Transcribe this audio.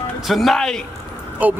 Tonight, open.